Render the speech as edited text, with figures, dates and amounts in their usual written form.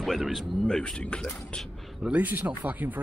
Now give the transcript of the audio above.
Weather is most inclement, but at least it's not fucking freezing.